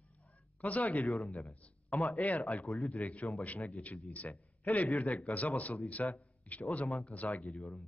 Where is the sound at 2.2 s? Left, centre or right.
Left.